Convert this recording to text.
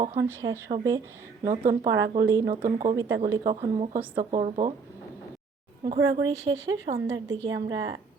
কখন শেষ হবে, নতুন পড়াগুলি, নতুন কবিতাগুলি কখন মুখস্থ করব। ঘোরাঘুরি শেষে সন্ধ্যার দিকে আমরা।